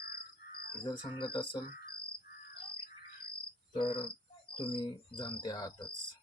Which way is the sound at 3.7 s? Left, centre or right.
Left.